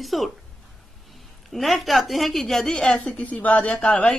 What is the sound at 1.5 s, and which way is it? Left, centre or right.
Speech, centre.